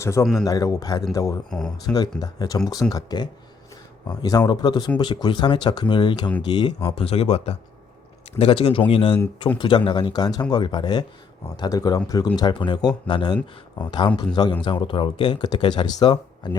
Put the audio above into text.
재수없는 날이라고 봐야 된다고 생각이 든다. 전북승 같게. 이상으로 프로토 승부식 93회차 금요일 경기 분석해보았다. 내가 찍은 종이는 총 2장 나가니까 참고하길 바래. 다들 그럼 불금 잘 보내고 나는 다음 분석 영상으로 돌아올게. 그때까지 잘 있어. 안녕.